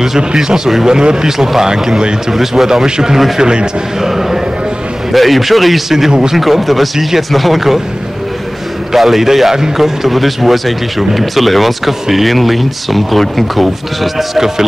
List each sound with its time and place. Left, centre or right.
0.8 s speech: right
2.3 s a man's voice: centre; by 3.6 s right
4.0 s speech: centre
5.1 s a man's voice: centre
5.9 s a man's voice: centre
8.9 s a man's voice: centre